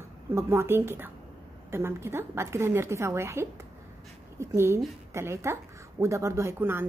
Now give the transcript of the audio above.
مجموعتين كده، تمام كده. بعد كده هنرتفع 1 2 3، وده برضو هيكون عند.